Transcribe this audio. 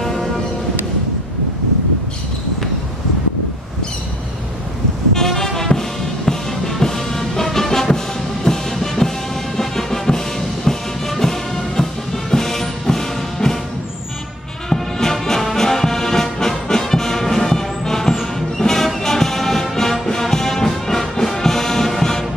(no speech)